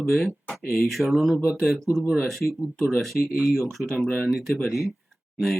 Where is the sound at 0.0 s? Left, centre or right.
Centre.